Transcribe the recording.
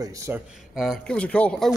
So give us a call,